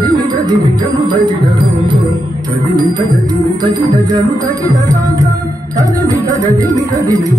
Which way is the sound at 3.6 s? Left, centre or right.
Centre.